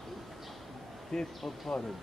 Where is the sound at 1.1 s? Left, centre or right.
Centre.